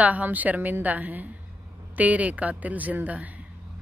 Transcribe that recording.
हम शर्मिंदा हैं, तेरे कातिल जिंदा हैं।